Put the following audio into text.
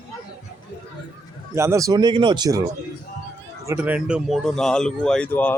అందరు సూర్యకినే వచ్చిర్రు. 1 2 3 4 5 6.